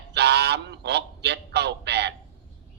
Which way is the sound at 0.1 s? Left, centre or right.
Right.